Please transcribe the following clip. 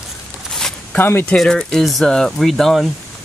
Commutator is redone.